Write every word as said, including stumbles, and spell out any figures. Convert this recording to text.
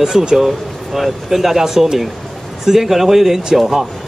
诉求，呃，跟大家说明，时间可能会有点久哈。